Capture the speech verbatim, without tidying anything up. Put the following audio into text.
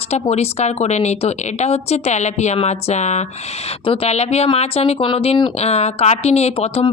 মাছটা পরিষ্কার করে নিই। তো এটা হচ্ছে তেলাপিয়া মাছ। তো তেলাপিয়া মাছ আমি কোনো দিন কাটিনি, এই প্রথম।